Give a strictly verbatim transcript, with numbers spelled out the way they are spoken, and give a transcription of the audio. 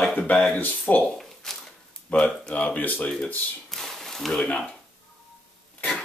Like the bag is full, but obviously it's really not.